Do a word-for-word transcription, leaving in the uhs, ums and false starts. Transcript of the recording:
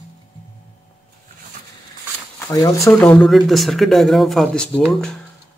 I also downloaded the circuit diagram for this board.